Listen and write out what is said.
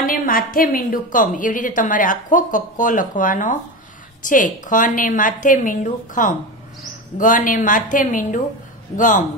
ને માથે મીંડું કમ. એવી રીતે તમારે આખો કક્કો લખવાનો છે. ખ ને માથે મીંડું ખમ, ગ ને માથે મીંડું ગમ.